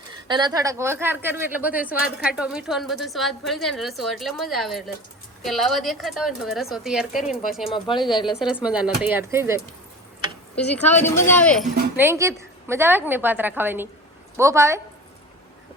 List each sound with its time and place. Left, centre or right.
0.3 s a woman's voice: centre
10.5 s speech: left
11.0 s speech: centre